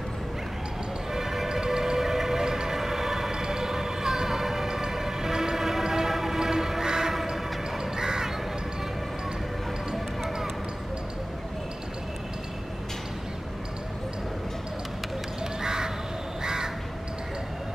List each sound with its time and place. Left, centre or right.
1.1 s music: centre
15.6 s crow: centre